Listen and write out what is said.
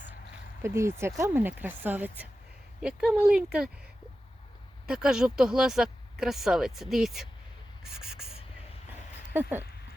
Подивіться, яка в мене красавиця. Яка маленька така жовтоглаза красавиця. Дивіться. Кс-кс-кс.